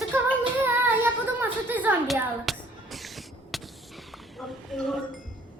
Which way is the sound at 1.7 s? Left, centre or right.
Centre.